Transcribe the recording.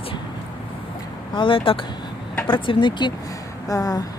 Але так працівники.